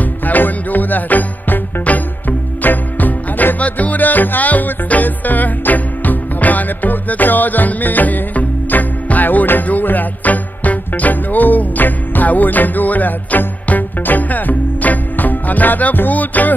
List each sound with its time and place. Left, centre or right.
0.0 s music: left